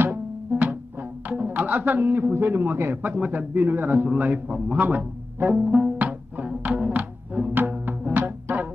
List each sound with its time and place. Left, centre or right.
0.0 s music: right
1.3 s a man's voice: right
5.9 s music: right
7.8 s music: right